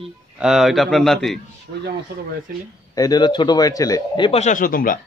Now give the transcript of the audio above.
এটা আপনার নাতি? ওই যে আমার ছোট ভাইয়ের ছেলে। এটা হলো ছোট ভাইয়ের ছেলে। এই পাশে আসো তোমরা।